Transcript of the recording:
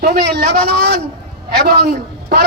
তুমি লেবানন এবং।